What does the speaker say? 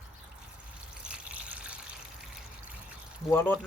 บัวรด